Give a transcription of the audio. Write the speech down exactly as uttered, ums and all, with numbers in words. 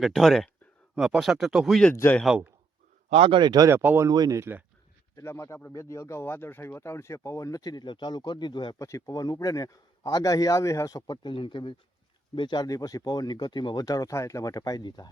કે ઢરે પસાતે તો હુઈ જ જાય હાવ, આગળ ઢરે પવન હોય ને એટલે. એટલા માટે આપણે બે દી અગાઉ વાદળછાયું વાતાવરણ છે, પવન નથી ને એટલે ચાલુ કરી દીધું છે. પછી પવન ઉપડે ને આગાહી આવે છે અશોક પટેલની કે બે ચાર દી પછી પવનની ગતિમાં વધારો થાય એટલા માટે પાઈ દીધા.